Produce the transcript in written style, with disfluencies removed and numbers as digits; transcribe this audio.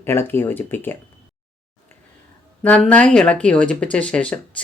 ഇളക്കി യോജിപ്പിക്കാം. നന്നായി ഇളക്കി യോജിപ്പിച്ച ശേഷം